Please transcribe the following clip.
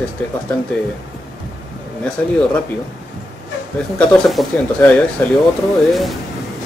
Es bastante... Me ha salido rápido. Es un 14%, o sea, ya salió otro de...